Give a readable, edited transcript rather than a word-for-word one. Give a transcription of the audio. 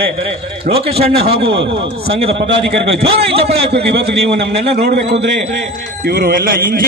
ಲೋಕೇಶ್ ಅಣ್ಣ ಹಾಗೂ ಸಂಘದ ಪದಾಧಿಕಾರಿಗಳು ಜೋರಾಗಿ ಚಪ್ಪಾಳೆ ಹಾಕ್ಬೇಕು. ಇವತ್ತು ನೀವು ನಮ್ಮನ್ನೆಲ್ಲ ನೋಡ್ಬೇಕು ಅಂದ್ರೆ ಇವರು ಎಲ್ಲ.